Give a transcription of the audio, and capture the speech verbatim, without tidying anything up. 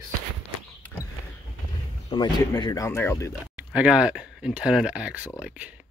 On my tape measure down there, I'll do that. I got antenna to axle like